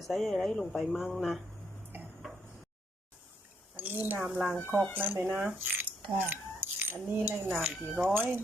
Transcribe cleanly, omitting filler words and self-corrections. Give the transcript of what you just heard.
ใส่อะไรลงไปมั่งนะ อันนี้น้ำล้างครกนะแม่นะ ค่ะ อันนี้แหล่งน้ำที่ร้อย